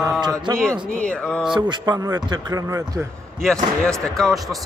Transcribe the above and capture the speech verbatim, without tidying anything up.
Nije, nije, se ušpanujete, krenujete. Jeste, jeste, kao što se